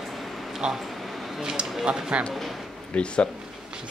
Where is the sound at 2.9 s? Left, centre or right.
Left.